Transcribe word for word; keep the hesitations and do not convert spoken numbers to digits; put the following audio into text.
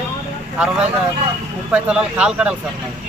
అరవై ముప్పై తులాలు కాలు కడలు సార్ మాది.